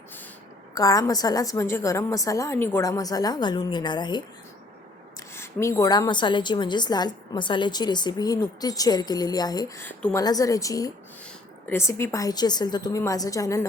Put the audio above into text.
काळा मसालाच म्हणजे गरम मसाला आणि गोडा मसाला घालून घेणार आहे. मी गोडा मसाल्याची म्हणजेच लाल मसाल्याची रेसिपी ही नुकतीच शेअर केलेली आहे. तुम्हाला जर याची रेसिपी पाहायची असेल तर तुम्ही माझं चॅनल.